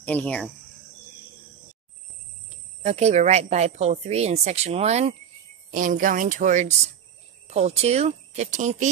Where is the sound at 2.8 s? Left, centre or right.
Right.